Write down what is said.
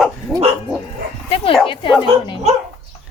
จักมื้อเก็บเทื่อหนึ่งนี่